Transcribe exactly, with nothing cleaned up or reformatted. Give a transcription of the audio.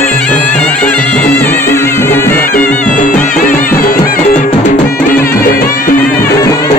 (no speech)